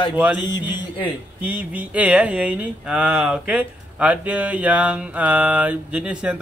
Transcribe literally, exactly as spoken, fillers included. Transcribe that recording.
Quality T V A. T V A eh yang ini. Ha, okey. Ada yang uh, jenis yang